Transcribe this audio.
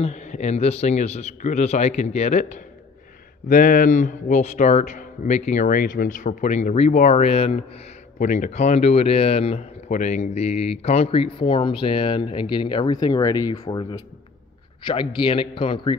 And this thing is as good as I can get it. Then we'll start making arrangements for putting the rebar in, putting the conduit in, putting the concrete forms in, and getting everything ready for this gigantic concrete.